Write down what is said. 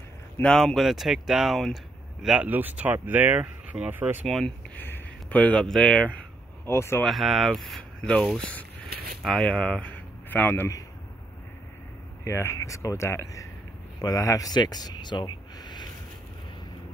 Now I'm gonna take down that loose tarp there for my first one, put it up there. Also, I have those. I found them. Yeah, let's go with that. But I have 6, so.